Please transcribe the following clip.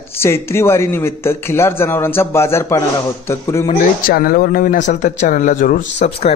चैत्री वारीनिमित्त खिलार जनावरांचा बाजार पाहणार आहोत. तत्पूर्वी मंडळी, चॅनलवर नवीन असाल तर चॅनलला जरूर सबस्क्राईब.